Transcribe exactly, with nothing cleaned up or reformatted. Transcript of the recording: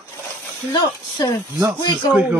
Lots of Lots of squiggle.